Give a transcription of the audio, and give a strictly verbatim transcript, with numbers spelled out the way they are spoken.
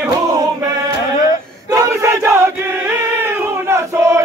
हूँ मैं, कब से जागी हूँ न सोई।